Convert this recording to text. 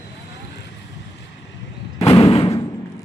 (no speech)